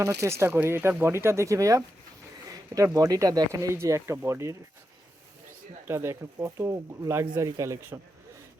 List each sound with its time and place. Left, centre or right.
0.2 s speech: right
5.9 s speech: right